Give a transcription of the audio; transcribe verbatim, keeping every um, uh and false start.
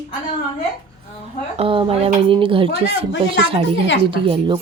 अ, माझ्या बहिणीने घरची सिम्पलशी साडी घातली होती, येल्लो.